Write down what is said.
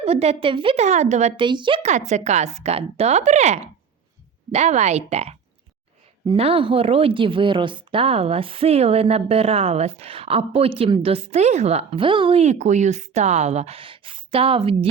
Будете відгадувати, яка це казка, добре? Давайте. На городі виростала, сили набиралась, а потім достигла, великою стала. Став.